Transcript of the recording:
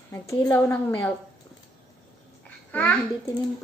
Nagkilaw ng milk. Pero hindi tinimpla.